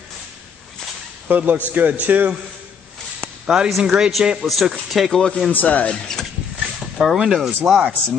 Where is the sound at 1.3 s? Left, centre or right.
Right.